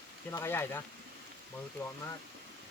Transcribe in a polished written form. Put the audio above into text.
ที่มากระใหญ่นะ มือร้อนมาก